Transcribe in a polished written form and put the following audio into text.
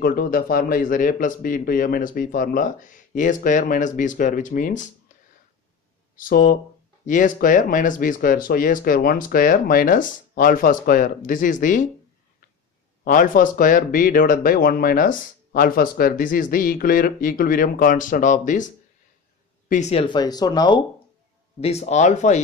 Equal to the formula is that A plus B into A minus B formula, A square minus B square, which means so A square minus B square. So A square 1 square minus alpha square. This is the alpha square B divided by 1 minus alpha square. This is the equilibrium constant of this PCl5. So now this alpha